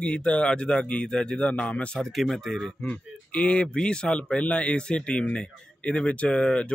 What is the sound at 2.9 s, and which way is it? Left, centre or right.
Speech, left.